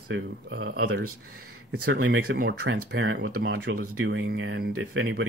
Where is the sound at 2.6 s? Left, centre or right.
Right.